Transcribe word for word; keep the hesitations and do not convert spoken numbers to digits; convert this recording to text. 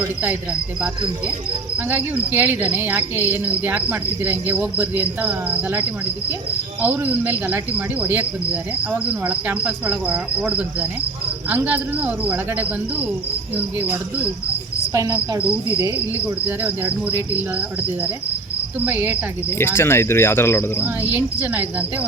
ಹೊಡಿತಾ ಇದ್ರಂತೆ ಬಾತ್ರೂಮ್ಗೆ. ಹಾಗಾಗಿ ಇವ್ನು ಕೇಳಿದ್ದಾನೆ, ಯಾಕೆ ಏನು ಇದು, ಯಾಕೆ ಮಾಡ್ತಿದ್ದೀರಾ ಹಿಂಗೆ, ಹೋಗಿ ಬರ್ರಿ ಅಂತ ಗಲಾಟೆ ಮಾಡಿದ್ದಕ್ಕೆ ಅವರು ಇವನ ಮೇಲೆ ಗಲಾಟೆ ಮಾಡಿ ಹೊಡಿಯಕ್ಕೆ ಬಂದಿದ್ದಾರೆ. ಅವಾಗ ಇವನು ಒಳಗೆ ಕ್ಯಾಂಪಸ್ ಒಳಗೆ ಓಡ್ ಬಂದಿದ್ದಾನೆ. ಹಂಗಾದ್ರೂ ಅವರು ಒಳಗಡೆ ಬಂದು ಇವನಿಗೆ ಹೊಡೆದು ಸ್ಪೈನಲ್ ಕಾರ್ಡ್ ಊದಿದೆ, ಇಲ್ಲಿಗೆ ಹೊಡೆದಿದ್ದಾರೆ. ಒಂದು ಎರಡು ಮೂರು ಏಟ್ ಇಲ್ಲ ಹೊಡೆದಿದ್ದಾರೆ. ತುಂಬ ಏಟಾಗಿದೆ. ಎಷ್ಟು ಜನ ಇದ್ರು? ಯಾವ್ದ್ರಲ್ಲಿ ಹೊಡೆದ್ರು? ಎಂಟು ಜನ ಇದ್ರಂತೆ.